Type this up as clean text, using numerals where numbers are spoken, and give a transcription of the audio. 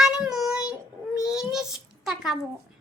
আমি মিনিশ তাকাবো।